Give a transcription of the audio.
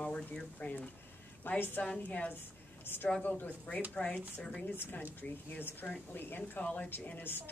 Our dear friend. My son has struggled with great pride serving his country. He is currently in college and is